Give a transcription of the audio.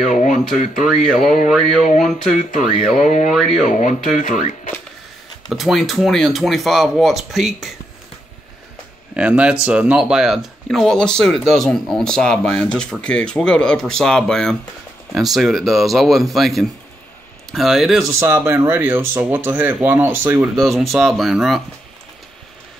1 2 3, hello radio 1 2 3, hello radio 1 2 3. Between 20 and 25 watts peak, and that's not bad. You know what? Let's see what it does on sideband just for kicks. We'll go to upper sideband and see what it does. I wasn't thinking. It is a sideband radio, so what the heck? Why not see what it does on sideband, right?